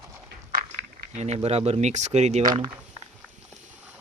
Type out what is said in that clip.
એને બરાબર મિક્સ કરી દેવાનું.